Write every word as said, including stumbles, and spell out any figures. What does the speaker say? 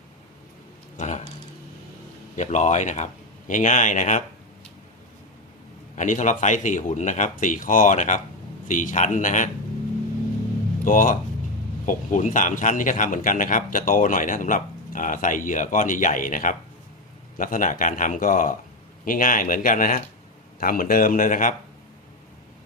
อ่า เรียบร้อยนะครับ ง่ายๆนะครับ อันนี้สำหรับไซส์สี่หุนนะครับสี่ข้อนะครับสี่ชั้นนะฮะ ตัว หกหุนสามชั้นนี่ก็ทำเหมือนกันนะครับ จะโตหน่อยนะสำหรับใส่เหยื่อก้อนใหญ่ๆนะครับ ลักษณะการทำก็ ง่ายๆเหมือนกันนะฮะ ทำเหมือนเดิมเลยนะครับ